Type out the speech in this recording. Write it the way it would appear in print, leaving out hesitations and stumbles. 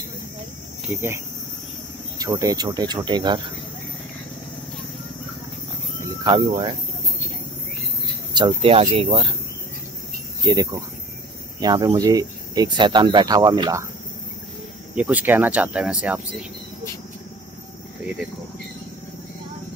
ठीक है, छोटे छोटे छोटे घर लिखा भी हुआ है। चलते आगे एक बार। ये देखो, यहाँ पे मुझे एक शैतान बैठा हुआ मिला। ये कुछ कहना चाहता है वैसे आपसे। तो ये देखो।